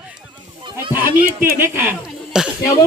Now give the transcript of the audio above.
ให้ถามมีจืดนะค่ะเดี๋ยว